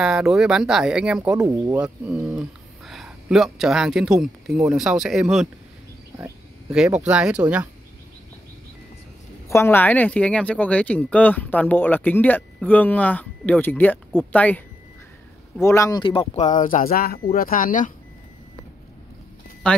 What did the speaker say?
Đối với bán tải anh em có đủ lượng chở hàng trên thùng thì ngồi đằng sau sẽ êm hơn. Đấy, ghế bọc da hết rồi nhá. Khoang lái này thì anh em sẽ có ghế chỉnh cơ, toàn bộ là kính điện, gương điều chỉnh điện, cụp tay. Vô lăng thì bọc giả da urathan nhá.